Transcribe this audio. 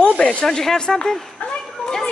Bowl bitch, don't you have something? I like the bowl.